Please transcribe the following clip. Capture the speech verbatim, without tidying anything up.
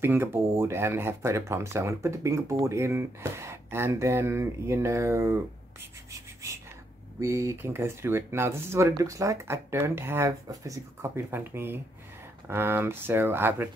Bingo board and have photo prompts. So I'm going to put the bingo board in, and then, you know, we can go through it. Now, this is what it looks like. I don't have a physical copy in front of me, um, so I've written